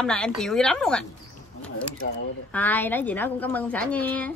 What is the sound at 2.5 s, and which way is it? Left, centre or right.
A woman's voice, centre.